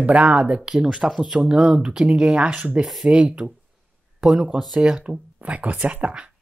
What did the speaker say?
Quebrada, que não está funcionando, que ninguém acha o defeito, põe no conserto, vai consertar.